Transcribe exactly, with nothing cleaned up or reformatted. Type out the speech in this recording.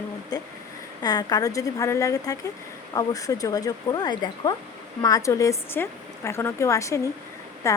মধ্যে। কারোর যদি ভালো লাগে থাকে অবশ্যই যোগাযোগ করো। আর দেখো মা চলে এসছে, এখনও কেউ আসেনি। তা।